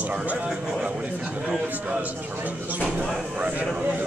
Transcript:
Stars and all that. What do you think that helps does in terms of just pressure on the